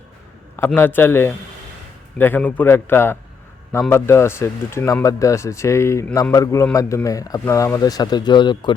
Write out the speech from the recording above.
আপনারা চাইলে দেখেন উপরে একটা নাম্বার দেওয়া আছে, দুটি নাম্বার দেওয়া আছে, সেই নাম্বারগুলোর মাধ্যমে আপনারা আমাদের সাথে যোগাযোগ করে।